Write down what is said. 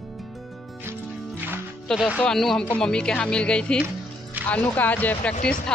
तो दोस्तों अनु हमको मम्मी के यहाँ मिल गई थी। अनु का आज प्रैक्टिस था।